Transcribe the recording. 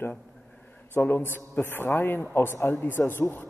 Soll uns befreien aus all dieser Sucht.